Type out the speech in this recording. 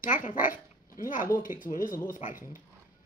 Nice and fresh. You got a little kick to it. It's a little spicy.